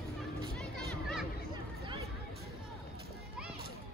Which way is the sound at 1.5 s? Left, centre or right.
Centre.